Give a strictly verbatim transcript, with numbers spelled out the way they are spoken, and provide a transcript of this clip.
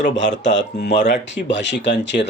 भारतात मराठी भाषिकांचे.